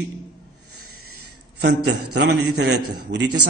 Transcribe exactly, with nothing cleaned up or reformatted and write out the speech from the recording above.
فانت طالما ان دي تلاتة ودي تسعة.